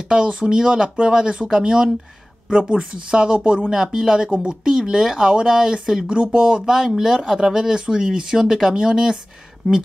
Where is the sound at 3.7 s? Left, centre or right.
Centre.